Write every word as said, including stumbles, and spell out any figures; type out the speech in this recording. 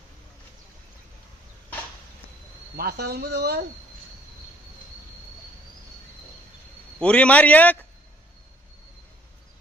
मासाला मग जवळ. उरी मार एक.